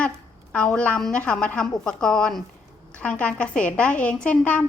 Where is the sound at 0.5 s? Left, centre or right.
Centre.